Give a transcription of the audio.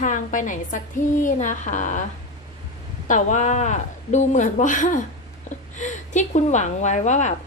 ทางไปไหนสักที่นะคะ แต่ว่าดูเหมือนว่า ที่คุณหวังไว้ว่าแบบ